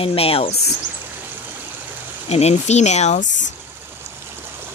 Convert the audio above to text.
In males. And in females,